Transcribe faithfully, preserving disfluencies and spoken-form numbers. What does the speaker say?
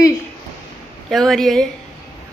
क्या हो रही है ये?